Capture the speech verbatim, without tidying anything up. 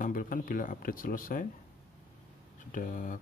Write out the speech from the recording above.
Tampilkan bila update selesai. Sudah.